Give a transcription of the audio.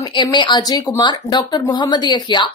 MA Ajaykumar, doctor Muhammad Yahya,